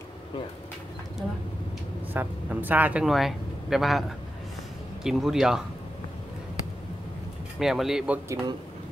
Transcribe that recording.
เนี่ย ซับน้ำซ่าจักหน่อย แต่ว่ากินผู้เดียว แม่มะลิบ่กิน